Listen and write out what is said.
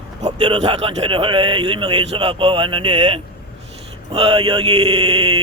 법대로 사건 처리를 할 의무가 있어갖고 왔는데 여기.